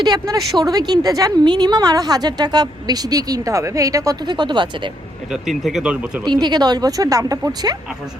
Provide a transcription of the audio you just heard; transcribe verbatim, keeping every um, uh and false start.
যদি আপনারা শোরুমে কিনতে যান, মিনিমাম আরো হাজার টাকা বেশি দিয়ে কিনতে হবে। ভাই, এটা কত থেকে কত বাচ্চাদের? এটা তিন থেকে দশ বছর। তিন থেকে দশ বছর, দামটা পড়ছে আঠারোশো।